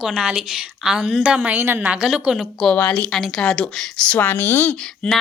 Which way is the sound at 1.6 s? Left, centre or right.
Right.